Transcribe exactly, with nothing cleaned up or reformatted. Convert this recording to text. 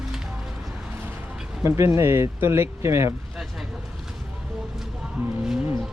มันเป็นไอ้ต้นเล็กใช่ไหมครับ ใช่ใช่ครับ อืม